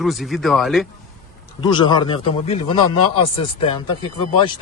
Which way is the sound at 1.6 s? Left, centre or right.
Centre.